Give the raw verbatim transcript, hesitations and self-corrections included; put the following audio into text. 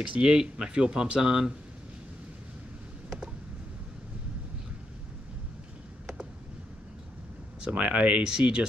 sixty-eight, my fuel pump's on. So my I A C just